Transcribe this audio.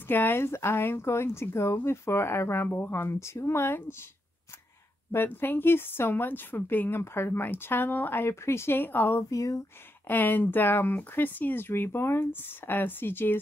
Guys, I'm going to go before I ramble on too much. But thank you so much for being a part of my channel. I appreciate all of you. And Chrissy's Reborns, CJ's.